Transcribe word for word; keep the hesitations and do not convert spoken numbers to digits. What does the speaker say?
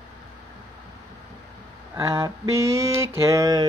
At B K.